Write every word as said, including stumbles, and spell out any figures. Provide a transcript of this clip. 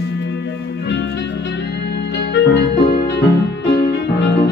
(no speech)